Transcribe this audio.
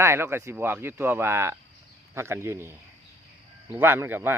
ายลาวก็สิบอกอยู่ตั๊วว่าพากันอยู่นี่ มื้อวานมันก็มา